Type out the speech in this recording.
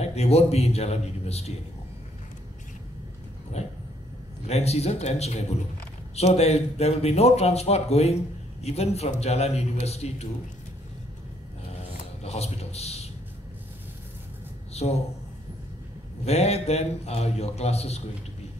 They won't be in Jalan University anymore. Right? Grand Seasons and Sungai Buloh. So there will be no transport going even from Jalan University to the hospitals. So where then are your classes going to be?